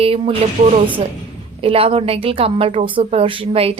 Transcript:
മുല്ലപ്പൂ റോസ്, ഇല്ലാന്നുണ്ടെങ്കിൽ കമ്മൽ rose, Persian white.